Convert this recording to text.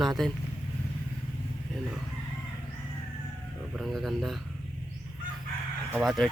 Natin. Ayan o. Sobrang gaganda. Naka-water.